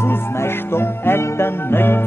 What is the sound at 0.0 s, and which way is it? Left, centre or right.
Music, left.